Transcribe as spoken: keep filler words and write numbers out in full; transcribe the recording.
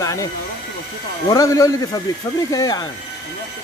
يعني. والراجل يقول لي دي فابريكا، فابريكا إيه يا عم؟